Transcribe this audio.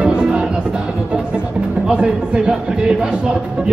Most már aztán odassza. Az én szívemnek éves lap.